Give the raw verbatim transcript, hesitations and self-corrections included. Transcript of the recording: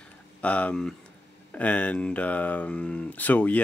Um, and um, so yeah.